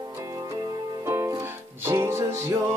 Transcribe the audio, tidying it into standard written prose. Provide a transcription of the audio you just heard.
Jesus, you're